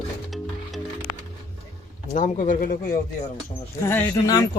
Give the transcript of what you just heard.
নাম কইবার গেলে কই দিয়ে আর সমস্যা। হ্যাঁ, একটু নাম।